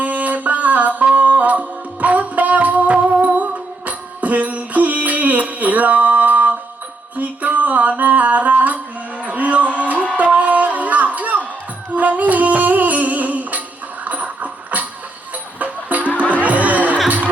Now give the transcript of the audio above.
บ้าบอ แอบแบว ถึงพี่หล่อ พี่ก็น่ารัก หลงตัวเองหนัก นะนี่